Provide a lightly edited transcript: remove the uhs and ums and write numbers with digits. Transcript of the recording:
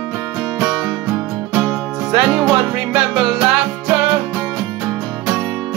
Does anyone remember laughter?